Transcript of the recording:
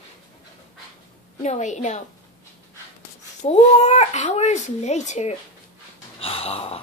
No, wait, no. 4 hours later.